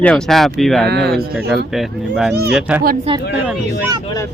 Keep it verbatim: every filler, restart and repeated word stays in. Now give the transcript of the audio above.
જાવ ચા પીવા ને ઓલ કે કલ્પેશ ની બા ની બેઠા. ફોન સારું કરવાનો.